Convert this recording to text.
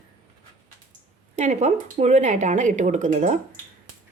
ഞാനിപ്പം മുഴുവനായിട്ടാണ് ഇട്ട് കൊടുക്കുന്നത്.